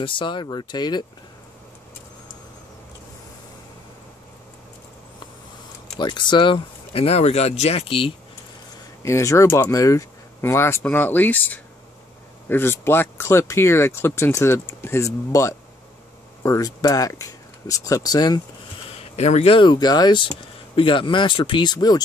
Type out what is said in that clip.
This side, rotate it. Like so. And now we got Jackie in his robot mode. And last but not least, there's this black clip here that clips into his butt. Or his back. This clips in. And there we go, guys. We got Masterpiece Wheeljack.